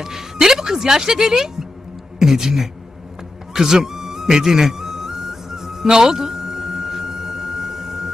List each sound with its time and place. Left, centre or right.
0.0 s a sound: centre
2.1 s a woman's voice: centre
3.5 s music: centre